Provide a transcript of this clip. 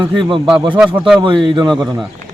কি বসবাস করতে পারবো এই ধরনের ঘটনা?